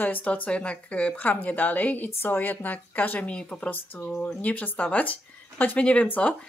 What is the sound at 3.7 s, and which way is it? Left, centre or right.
A woman's voice, left.